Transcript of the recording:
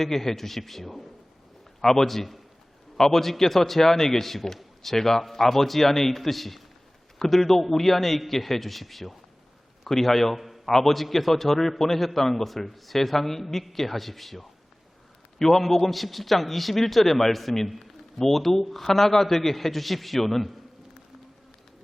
되게 해 주십시오. 아버지, 아버지께서 제 안에 계시고 제가 아버지 안에 있듯이 그들도 우리 안에 있게 해 주십시오. 그리하여 아버지께서 저를 보내셨다는 것을 세상이 믿게 하십시오. 요한복음 17장 21절의 말씀인 모두 하나가 되게 해 주십시오는